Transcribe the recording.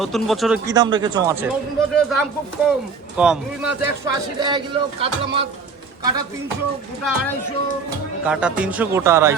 নতুন বছরে কি দাম রেখেছো মাছের? নতুন বছরের দাম খুব কম। কম। রুই মাছ 180 টাকা কিলো, কাতলা মাছ কাটা 300, গোটা 250। কাটা 300, গোটা 250।